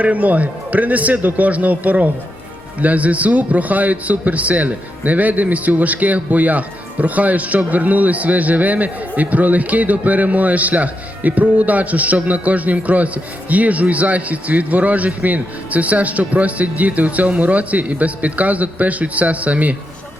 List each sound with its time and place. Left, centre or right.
0.0 s a man's voice: right